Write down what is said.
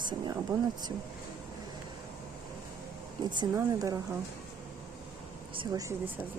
Або на цю. І ціна недорога. Всього 60.